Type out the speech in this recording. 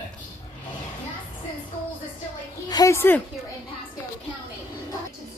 Masks in schools is still a huge Hey, Sue. Here in Pasco County.